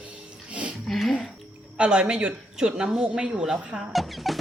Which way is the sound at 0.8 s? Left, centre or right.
Centre.